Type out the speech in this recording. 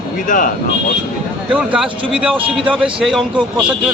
সুবিধা না অসুবিধা? দেখুন, কার সুবিধা অসুবিধা হবে সেই অঙ্ক কষার জন্য।